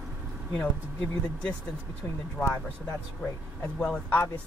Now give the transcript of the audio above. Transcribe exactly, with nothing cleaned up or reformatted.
You know, to give you the distance between the driver. So that's great, as well as obviously.